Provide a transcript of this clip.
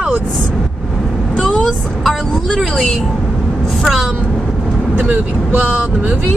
Those are literally from the movie. Well, the movie?